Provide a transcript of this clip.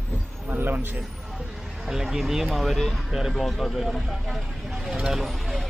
നല്ല മനുഷ്യൻ. അല്ലെങ്കിൽ ഇനിയും അവർ കയറി ബ്ലോക്ക് ആക്കുമായിരുന്നു. എന്തായാലും.